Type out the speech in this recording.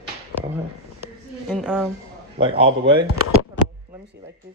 Okay. And Like all the way? Hold on, let me see like this.